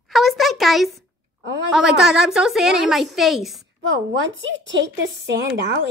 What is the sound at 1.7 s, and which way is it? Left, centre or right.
A woman's voice, centre.